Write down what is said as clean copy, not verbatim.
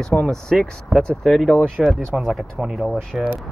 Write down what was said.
This one was $6. That's a $30 shirt. This one's like a $20 shirt.